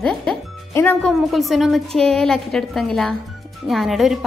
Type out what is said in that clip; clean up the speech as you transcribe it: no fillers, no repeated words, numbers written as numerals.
ഇനി നമുക്ക് ഉമ്മ കുൽസുവിനൊന്ന് ചേലാക്കിയിട്ട് എടുത്തെങ്കിലാ ഞാനിവിടെ ഒരു